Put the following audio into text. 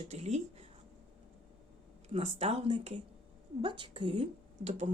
Вчителі, наставники, батьки допомагають.